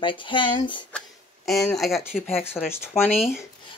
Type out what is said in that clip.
By 10s, and I got 2 packs, so there's 20.